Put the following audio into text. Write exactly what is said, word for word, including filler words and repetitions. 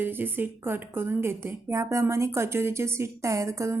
Sheet cut करून घेते. याप्रमाणे कचोरीचे शीट तयार करून.